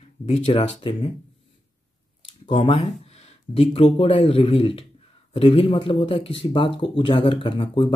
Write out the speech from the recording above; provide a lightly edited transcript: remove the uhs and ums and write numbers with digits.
बीच रास्ते में, कॉमा है, the crocodile revealed, reveal मतलब होता है किसी बात को उजागर करना, कोई।